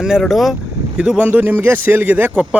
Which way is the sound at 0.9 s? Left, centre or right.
Right.